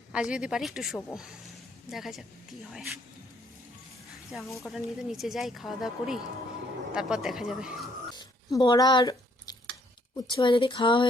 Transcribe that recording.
আজ যদি পারি একটু শোবো, দেখা যাক কী হয়। জামা কটা নিয়ে তো নিচে যাই, খাওয়া দাওয়া করি, তারপর দেখা যাবে। বড়া আর উচ্ছে ভাজা দিয়ে খাওয়া হয়ে।